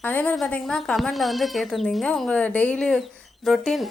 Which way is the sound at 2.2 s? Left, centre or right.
Left.